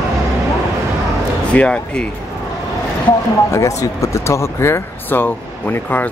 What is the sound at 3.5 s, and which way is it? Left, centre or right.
Speech, left.